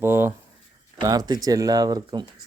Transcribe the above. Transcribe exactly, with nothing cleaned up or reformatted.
അപ്പോൾ പ്രാർത്ഥിച്ച എല്ലാവർക്കും.